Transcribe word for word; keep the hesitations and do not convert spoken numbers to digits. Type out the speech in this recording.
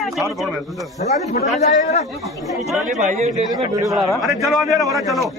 ले भाई ले ले, मैं वीडियो बना रहा। अरे चलो अंधेरा हो रहा, चलो।